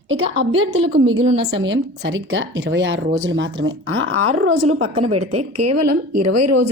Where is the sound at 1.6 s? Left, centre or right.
Right.